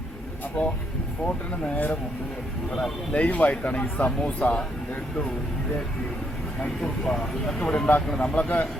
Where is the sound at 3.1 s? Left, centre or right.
Left.